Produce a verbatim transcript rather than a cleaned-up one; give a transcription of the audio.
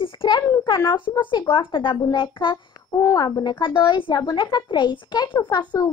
Se inscreve no canal se você gosta da boneca um, a boneca dois e a boneca três. Quer que eu faça?